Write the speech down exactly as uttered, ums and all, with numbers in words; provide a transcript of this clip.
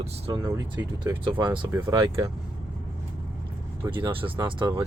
Od strony ulicy i tutaj wcofałem sobie w rajkę. Godzina szesnasta dwadzieścia.